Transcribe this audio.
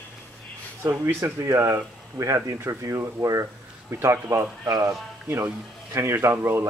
So recently we had the interview where we talked about, 10 years down the road,